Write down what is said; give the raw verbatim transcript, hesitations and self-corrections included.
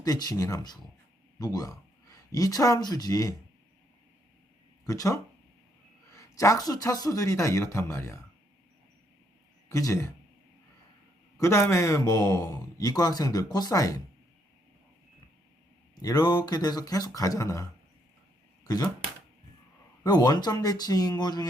대칭인 함수. 누구야? 이차 함수지. 그쵸? 짝수 차수들이 다 이렇단 말이야. 그지? 그 다음에 뭐 이과 학생들 코사인 이렇게 돼서 계속 가잖아. 그죠? 원점 대칭인 거 중에.